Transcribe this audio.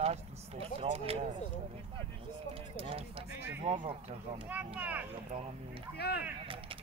Tu z tej strony, wiesz, nie jest tak skrzydłowo obciążony, kurwa, i obroną mi.